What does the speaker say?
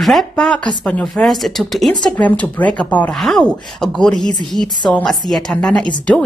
Rapper Cassper Nyovest took to Instagram to brag about how good his hit song Siyathandana is doing.